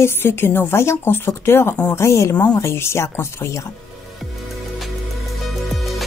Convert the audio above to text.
Ce que nos vaillants constructeurs ont réellement réussi à construire.